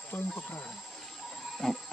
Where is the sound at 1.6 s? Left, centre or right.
Centre.